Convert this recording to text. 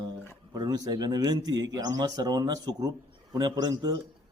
फडणवीस साहेब यांना विनंती आहे की आम्हा सर्वांना सुखरूप पुण्यापर्यंत.